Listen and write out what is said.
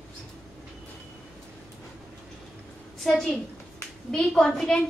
Sachin, be confident.